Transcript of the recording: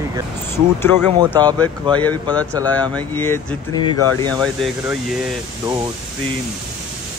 ठीक है। सूत्रों के मुताबिक भाई अभी पता चला है हमें कि ये जितनी भी गाड़ियाँ भाई देख रहे हो, ये 2 3।